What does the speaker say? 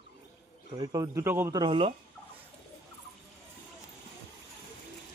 তো এই দুটো কবুতর হলো।